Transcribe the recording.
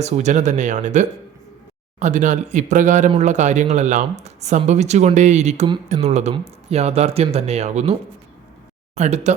സൂചന തന്നെയാണിത്. അതിനാൽ ഇപ്രകാരമുള്ള കാര്യങ്ങളെല്ലാം സംഭവിച്ചുകൊണ്ടേയിരിക്കും എന്നുള്ളതും യാഥാർത്ഥ്യം തന്നെയാകുന്നു. അടുത്ത